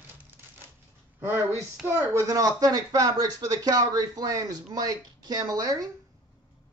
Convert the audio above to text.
All right, we start with an authentic fabrics for the Calgary Flames, Mike Cammalleri.